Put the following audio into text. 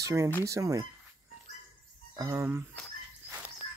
Around here somewhere.